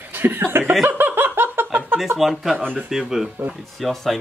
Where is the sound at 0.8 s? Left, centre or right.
Right.